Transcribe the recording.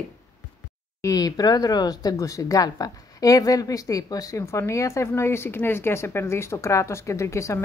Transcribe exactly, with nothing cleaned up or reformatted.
Η πρόεδρος Τεγκουσιγκάλπα ευελπιστεί πως η συμφωνία θα ευνοήσει κινέζικες επενδύσεις στο κράτος Κεντρικής Αμερικής.